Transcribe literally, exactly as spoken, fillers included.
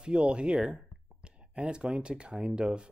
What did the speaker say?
Fuel here, and it's going to kind of